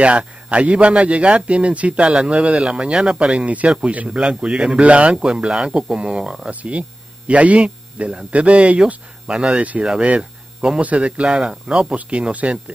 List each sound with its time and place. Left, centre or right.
0.0 s a man's voice: centre
6.4 s hum: right
10.0 s a man's voice: centre